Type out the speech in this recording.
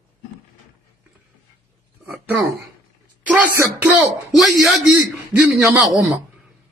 Attends. Trop c'est trop. Wo yagi di ɲama xɔn ma.